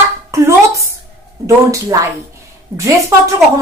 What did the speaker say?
Clothes don't lie, ড্রেসপত্র কখনো।